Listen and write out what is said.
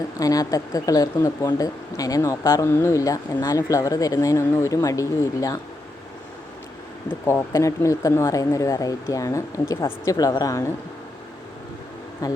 അതിനകത്തൊക്കെ കിളിർത്ത് നിൽപ്പുണ്ട്. അതിനെ നോക്കാറൊന്നുമില്ല, എന്നാലും ഫ്ലവർ തരുന്നതിനൊന്നും ഒരു മടിയുമില്ല. ഇത് കോക്കനട്ട് മിൽക്ക് എന്ന് പറയുന്നൊരു വെറൈറ്റിയാണ്. എനിക്ക് ഫസ്റ്റ് ഫ്ലവറാണ്. നല്ല.